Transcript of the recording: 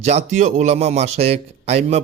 জাতীয় ওলামা মাশায়েখ আইম্মা।